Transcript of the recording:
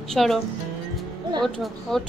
সরো, ওঠো ওঠো।